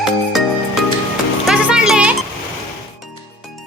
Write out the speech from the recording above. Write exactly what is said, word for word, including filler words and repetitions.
कसं सांडलं हे?